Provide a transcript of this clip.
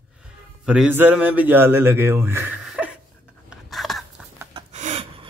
Freezer में भी जाले लगे हुए हैं।